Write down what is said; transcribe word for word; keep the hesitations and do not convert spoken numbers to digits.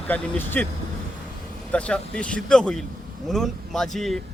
ठिकाणी निश्चित तशा ते सिद्ध होईल, म्हणून माझी.